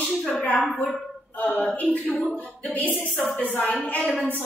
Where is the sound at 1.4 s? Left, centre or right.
Left.